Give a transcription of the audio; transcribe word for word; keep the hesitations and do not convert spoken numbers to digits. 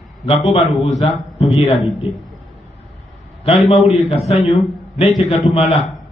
Nga bo balowooza tubyerabidde. Gaali mawulire ga ssanyu, naye tegatumala.